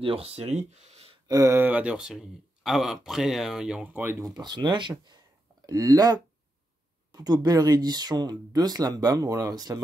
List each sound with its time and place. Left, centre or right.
1.2 s a sound: right
1.5 s speech: right; by 3.8 s centre
3.8 s speech: right
4.3 s speech: right
5.7 s speech: right